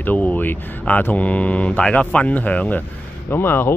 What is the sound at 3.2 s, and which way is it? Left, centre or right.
Speech, left.